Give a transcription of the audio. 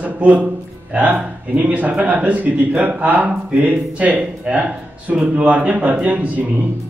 Tersebut ya. Ini misalkan ada segitiga ABC ya. Sudut luarnya berarti yang di sini.